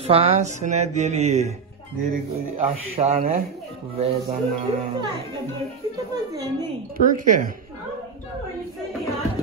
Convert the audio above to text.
Fácil, né, dele achar, né? O velho danado. O que tá fazendo, hein? Por quê?